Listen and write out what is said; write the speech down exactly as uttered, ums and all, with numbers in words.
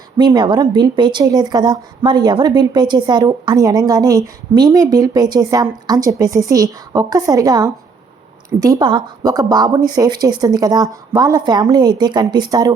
మేమెవరం bill pay చేయలేదు కదా, మరి ఎవరు బిల్ పే చేశారు అని అనగానే మేమే బిల్ పే చేశాం అని చెప్పేసేసి ఒక్కసారిగా దీప ఒక బాబుని సేఫ్ చేస్తుంది కదా, వాళ్ళ ఫ్యామిలీ అయితే కనిపిస్తారు.